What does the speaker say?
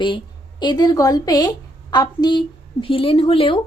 এদের গল্পে আপনি ভিলেন হলেও।